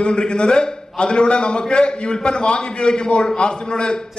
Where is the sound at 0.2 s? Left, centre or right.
Left.